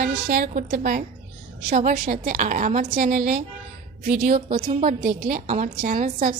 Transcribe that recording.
Share করতে পারেন সবার সাথে। আর আমার চ্যানেলে ভিডিও প্রথমবার দেখলে আমার চ্যানেল।